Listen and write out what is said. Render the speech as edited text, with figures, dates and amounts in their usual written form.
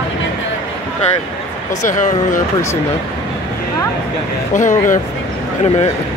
All right, I'll say hi over there pretty soon though. Huh? We'll head over there in a minute.